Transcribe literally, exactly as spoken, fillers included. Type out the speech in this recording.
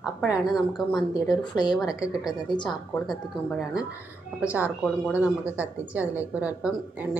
അപ്പോഴാണ് നമുക്ക് മന്തിയുടെ ഒരു ഫ്ലേവറൊക്കെ കിട്ടുന്നത്, ഈ ചാർക്കോൾ കത്തിക്കുമ്പോഴാണ്. അപ്പോൾ ചാർക്കോളും കൂടെ നമുക്ക് കത്തിച്ച് അതിലേക്ക് ഒരല്പം എണ്ണ.